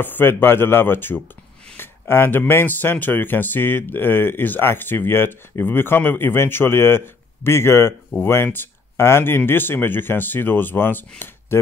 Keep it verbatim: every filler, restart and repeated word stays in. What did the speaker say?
Fed by the lava tube. And the main center, you can see, uh, is active yet. It will become eventually a bigger vent. And in this image, you can see those ones.